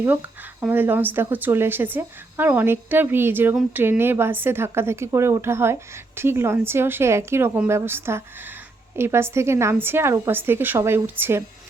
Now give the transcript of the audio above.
হোক, আমাদের লঞ্চ দেখো চলে এসেছে। আর অনেকটা ভিড়, যেরকম ট্রেনে বাসে ধাক্কাধাক্কি করে ওঠা হয়, ঠিক লঞ্চেও সে একই রকম ব্যবস্থা। এই পাশ থেকে নামছে আর ওপাশ থেকে সবাই উঠছে।